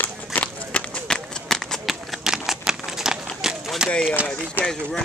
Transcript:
One day, these guys were running.